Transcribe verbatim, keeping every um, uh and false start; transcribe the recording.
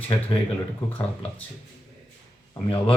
ছেদ হয়ে গেল, এটা খুব খারাপ লাগছে। আমি আবার।